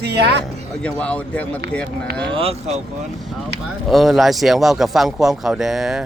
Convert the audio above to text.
ເອົາ ຢ່າວ່າເອົາແທກມາแทกนะ ເຂົ້າก่อน เออ หลายเสียงเว้ากับฟังความเขาแด่